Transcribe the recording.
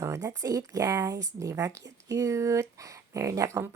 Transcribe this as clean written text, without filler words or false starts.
So, that's it, guys. Di ba cute cute? Meron na akong